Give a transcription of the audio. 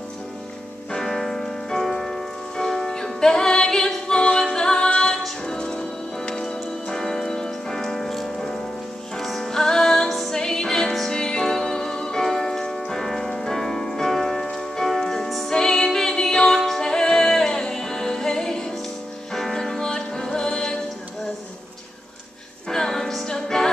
You're begging for the truth, so I'm saying it to you. Then saving your place, and what good does it do? Now I'm just about.